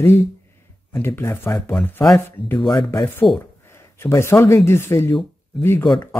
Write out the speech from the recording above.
3 multiply 5.5 divided by 4. So by solving this value, we got